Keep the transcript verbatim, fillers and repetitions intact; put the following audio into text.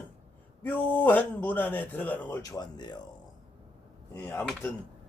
묘한 문 안에 들어가는 걸 좋아한대요. 예, 아무튼.